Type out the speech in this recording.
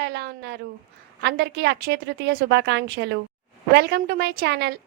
ఎలా ఉన్నారు? అందరికీ అక్షయ తృతీయ శుభాకాంక్షలు. Welcome to my channel.